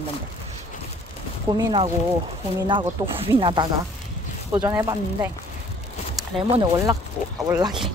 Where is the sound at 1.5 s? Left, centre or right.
Centre.